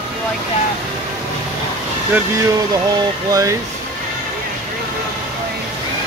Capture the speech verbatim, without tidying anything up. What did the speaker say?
You like that? Good view of the whole place. Yeah, great view of the place.